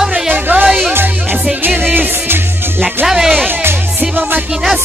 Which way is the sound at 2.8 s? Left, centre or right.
Centre.